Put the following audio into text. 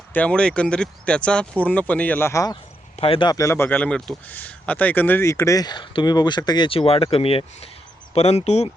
त्यामुळे एकंदरीत त्याचा पूर्णपणे याला हा फायदा आपल्याला बघायला मिळतो. आता एकंदरीत इकडे तुम्ही बघू शकता की याची वाढ कमी आहे, परंतु.